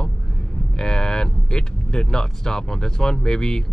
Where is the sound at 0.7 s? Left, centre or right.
Centre.